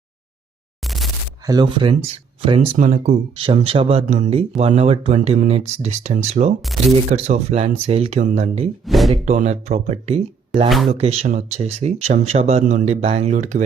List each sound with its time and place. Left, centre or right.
0.9 s a sound: centre
1.5 s speech: centre
8.9 s speech: centre
9.2 s speech: right